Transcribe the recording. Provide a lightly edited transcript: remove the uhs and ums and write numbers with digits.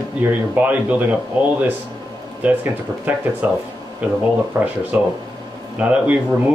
Your body building up all this dead skin to protect itself because of all the pressure. So now that we've removed